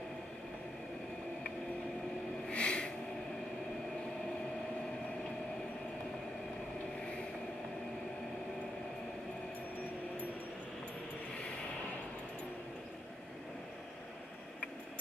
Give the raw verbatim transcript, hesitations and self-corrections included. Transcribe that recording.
(no speech)